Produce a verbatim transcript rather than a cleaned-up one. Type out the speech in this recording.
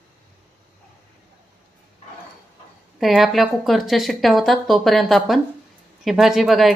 तर ह्या आपल्या कुकरच्या शिट्ट्या होतात तोपर्यंत आपण ही भाजी बघा.